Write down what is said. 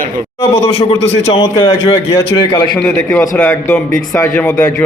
প্রথমে শুরু করতেছি চমৎকার একজোড়া গিয়াচুরের কালেকশন দিয়ে। দেখতে পাচ্ছেন একদম বিগ সাইজের মধ্যে একজোড়া।